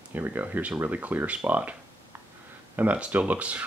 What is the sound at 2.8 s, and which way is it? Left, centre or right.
Speech, centre.